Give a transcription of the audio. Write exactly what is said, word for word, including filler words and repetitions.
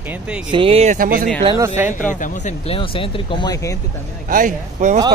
Gente que, sí, estamos en pleno centro. Estamos en pleno centro y cómo hay gente también aquí. Ay, podemos.